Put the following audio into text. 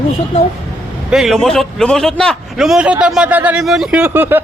Lumusot na oh. Beng, lumusot, lumusot na! Lumusot ang mata sa demonyo!